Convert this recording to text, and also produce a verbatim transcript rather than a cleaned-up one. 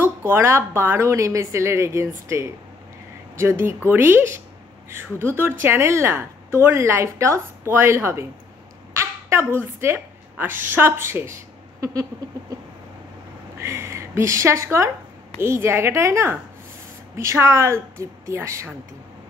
করা বারণ এমএসএল এর এগেনস্টে। যদি করিস, শুধু তোর চ্যানেল না, তোর লাইফটাও স্পয়েল হবে। একটা ভুল স্টেপ আর সব শেষ। বিশ্বাস কর, এই জায়গাটায় না বিশাল তৃপ্তি আর শান্তি।